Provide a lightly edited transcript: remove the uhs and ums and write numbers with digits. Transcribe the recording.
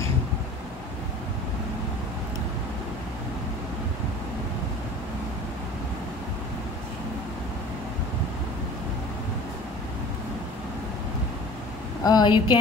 You can.